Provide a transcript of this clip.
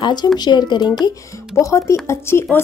आज हम शेयर करेंगे बहुत ही अच्छी और